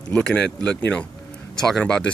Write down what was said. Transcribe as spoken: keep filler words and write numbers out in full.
Looking at, look, you know, talking about this.